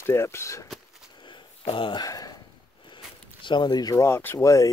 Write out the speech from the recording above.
Steps. Some of these rocks weigh.